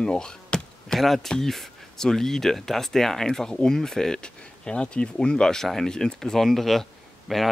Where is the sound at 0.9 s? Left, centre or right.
Centre.